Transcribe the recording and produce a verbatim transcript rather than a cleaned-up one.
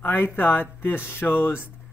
I thought this shows